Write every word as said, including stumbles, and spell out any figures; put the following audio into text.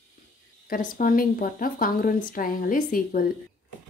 Corresponding part of congruence triangle is equal.